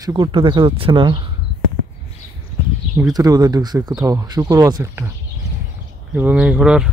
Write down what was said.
শূকরটা দেখা যাচ্ছে না, ভিতরে বোধহয় ঢুকছে কোথাও। শূকরও আছে একটা। এবং এই ঘোড়ার।